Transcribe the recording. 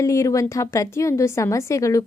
ಇರುವಂತಹ ಪ್ರತಿಯೊಂದು ಸಮಸ್ಯೆಗಳು.